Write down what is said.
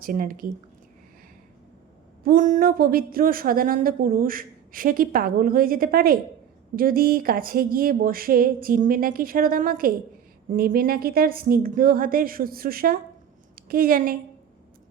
আর কি। পূর্ণ পবিত্র সদানন্দ পুরুষ, সে কি পাগল হয়ে যেতে পারে? যদি কাছে গিয়ে বসে চিনবে নাকি সারদামাকে? নেবে নাকি তার স্নিগ্ধ হাতের শুশ্রূষা? কে জানে।